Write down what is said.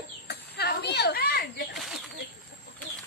Hamil.